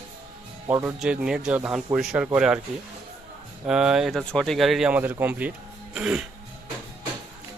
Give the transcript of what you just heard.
অটোর যে নেট, যারা ধান পরিষ্কার করে আর কি, এটা 6টি গাড়িরই আমাদের কমপ্লিট।